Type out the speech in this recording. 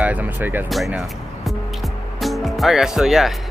Guys, I'm gonna show you guys right now. Alright guys, so yeah,